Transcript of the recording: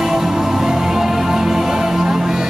(no speech)